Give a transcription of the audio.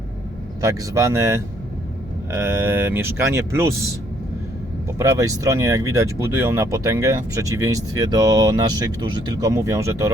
Tak zwane Mieszkanie Plus. Po prawej stronie, jak widać, budują na potęgę, w przeciwieństwie do naszych, którzy tylko mówią, że to